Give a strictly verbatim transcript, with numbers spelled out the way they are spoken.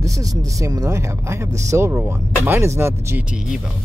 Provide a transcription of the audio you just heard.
This isn't the same one that I have. I have the silver one. Mine is not the G T Evo.